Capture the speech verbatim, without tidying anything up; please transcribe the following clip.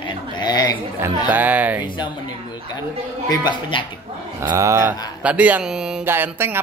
Enteng, Enteng. Bisa menimbulkan bebas penyakit. Ah, tadi yang nggak enteng.